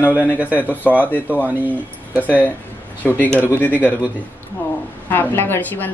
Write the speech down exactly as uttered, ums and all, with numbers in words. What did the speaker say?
बनवल्याने कसं आहे, तो स्वाद येतो आणि कसं आहे, शेवटी घरगुती ती घरगुती. हो, हा आपला घडशी.